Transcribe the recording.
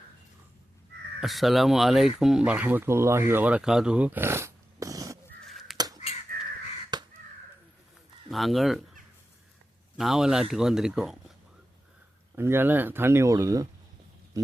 அஸ்ஸலாமு அலைக்கும் வரஹ்மத்துல்லாஹி வபரகாத்துஹு. நாங்கள் நாவலாற்றுக்கு வந்திருக்கிறோம். அஞ்சால தண்ணி ஓடுது.